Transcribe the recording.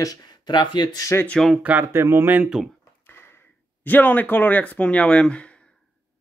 Trafię trzecią kartę Momentum. Zielony kolor, jak wspomniałem.